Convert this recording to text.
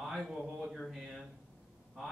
I will hold your hand.